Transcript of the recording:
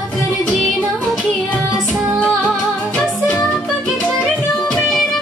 कर जीना की आशा, बस आपके चरणों में।